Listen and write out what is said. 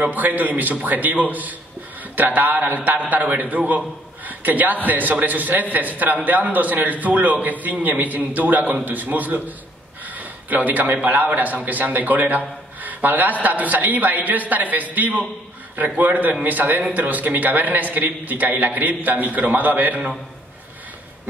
Objeto y mis subjetivos, tratar al tártaro verdugo que yace sobre sus heces zarandeándose en el zulo que ciñe mi cintura con tus muslos. Claudícame palabras, aunque sean de cólera. Malgasta tu saliva y yo estaré festivo. Recuerdo en mis adentros que mi caverna es críptica y la cripta mi cromado averno.